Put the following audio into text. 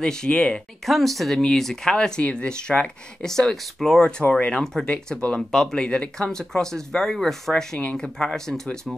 This year. When it comes to the musicality of this track, it's so exploratory and unpredictable and bubbly that it comes across as very refreshing in comparison to its